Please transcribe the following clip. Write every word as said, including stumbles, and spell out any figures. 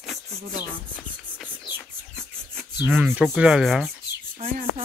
Şurada da var. Hmm, çok güzel ya. Aynen.